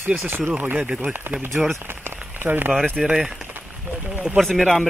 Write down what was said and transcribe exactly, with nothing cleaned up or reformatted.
फिर से शुरू हो गया। देखो अभी जोर से अभी बारिश दे रहे हैं, ऊपर से मेरा।